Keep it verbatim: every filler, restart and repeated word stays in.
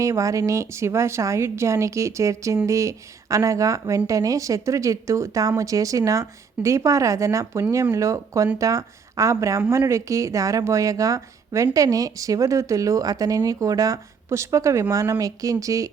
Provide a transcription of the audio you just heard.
వారిని శివ సాయుధ్యానికి చేర్చింది అనగా వెంటనే శత్రుజిత్తు తాము చేసిన దీపారాధన పుణ్యంలో కొంత ఆ బ్రాహ్మణుడికి దారబోయగా వెంటనే శివదూతులు అతనిని కూడా పుష్పక విమానం ఎక్కించి.